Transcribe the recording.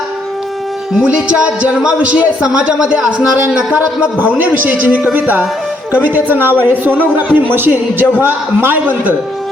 मुलीच्या जन्माविषयी समाजामध्ये असणाऱ्या नकारात्मक भावनेविषयीची ही कविता. कवितेचं नाव आहे सोनोग्राफी मशीन जेव्हा माय बनतं.